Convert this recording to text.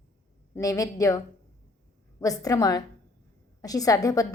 नैवेद्य, वस्त्रमाळ अशी साध्या पद्धत.